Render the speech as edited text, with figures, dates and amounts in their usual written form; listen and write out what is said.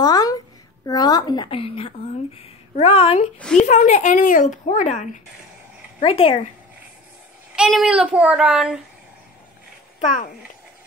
Wrong, not long, wrong. We found an enemy Leopardon. Right there. Enemy Leopardon found.